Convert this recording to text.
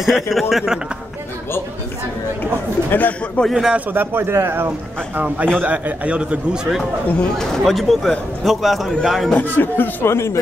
Okay, well, Well, and that part, bro, you're an asshole. That part that I yelled at the goose, right? Mm-hmm. Why'd you post that? The whole class started dying. That shit was funny.